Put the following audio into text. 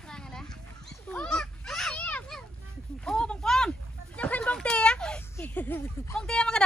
អូបងប្អូនខ្ញុំឃើញបងទាបងទាមក។